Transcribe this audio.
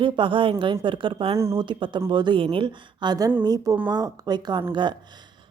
இரு பகா எண்களின் பெருக்கற்பலன் 119 எனில் அதன் மீ.பொ.ம.வைக் காண்க.